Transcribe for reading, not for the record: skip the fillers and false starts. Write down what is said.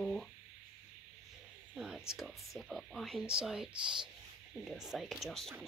It's got flip up iron sights and a fake adjustable.